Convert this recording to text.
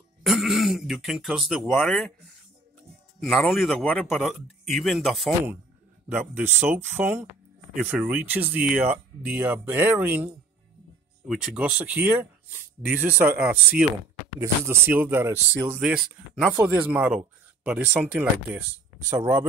You can cause the water, not only the water, but even the foam, the soap foam. If it reaches the bearing, which goes here, this is a seal. This is the seal that seals this. Not for this model, but it's something like this. It's a rubber.